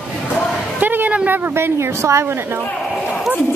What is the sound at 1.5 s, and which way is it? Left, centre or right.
Speech, right.